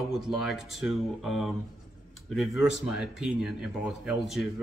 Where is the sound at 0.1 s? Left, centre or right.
Centre.